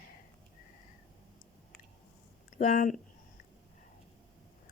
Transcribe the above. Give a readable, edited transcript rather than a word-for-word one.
Lan.